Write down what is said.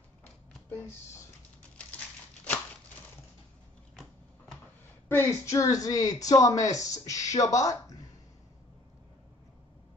Base. Base jersey, Thomas Chabot.